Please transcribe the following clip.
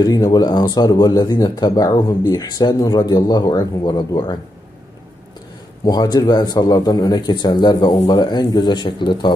Vəl-ənsar vəllezine təbəuhum bi ihsanin radiyallahu anhum və radu anh. Muhacir və ənsarlardan önə keçənlər və onlara ən gözəl şəkildə tabe.